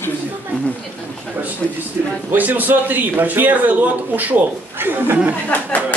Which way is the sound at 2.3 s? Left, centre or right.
Right.